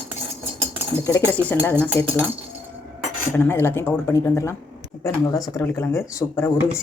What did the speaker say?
இந்த கிடைக்கிற சீசனில் அதெல்லாம் சேர்த்துக்கலாம். இப்போ நம்ம எல்லாத்தையும் பவுடர் பண்ணிட்டு வந்துடலாம். இப்போ நம்மளோட சக்கரவள்ளி கிழங்கு சூப்பராக ஒரு.